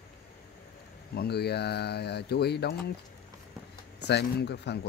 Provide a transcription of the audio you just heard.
Mọi người chú ý đón xem cái phần.